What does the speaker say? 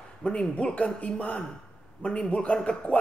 Menimbulkan iman, menimbulkan kekuatan.